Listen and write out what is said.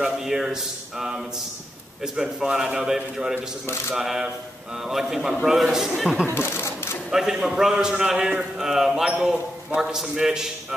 Throughout the years, it's been fun. I know they've enjoyed it just as much as I have. I like to thank my brothers. I like to thank my brothers who are not here, Michael, Marcus, and Mitch.